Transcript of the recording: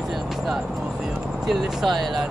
Start now for you till the soil.